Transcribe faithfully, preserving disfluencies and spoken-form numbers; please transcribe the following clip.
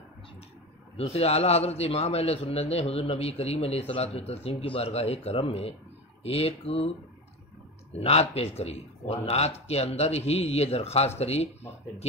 दूसरे आला हज़रत इमाम अहले सुन्नत ने हुज़ूर नबी करीम अलैहि सलातु तस्लीम की बारगाह करम में एक नात पेश करी और नात के अंदर ही ये दरख्वास्त करी। कि।